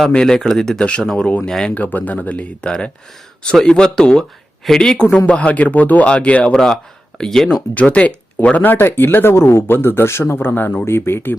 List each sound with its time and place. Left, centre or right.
0.1 s speech: centre
1.7 s speech: left
7.7 s speech: left